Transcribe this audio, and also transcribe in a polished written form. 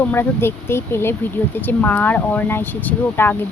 তোমরা তো দেখতেই পেলে ভিডিওতে যে মা আর অর্ণা এসেছিলো, ওটা আগের।